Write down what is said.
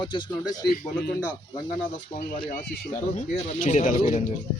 చేసుకున్నట్టే శ్రీ బొల్లకొండ రంగనాథ స్వామి వారి ఆశీస్సులతో కె రమేష్ గారు.